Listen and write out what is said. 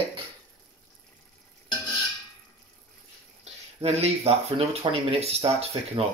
And then leave that for another 20 minutes to start to thicken up.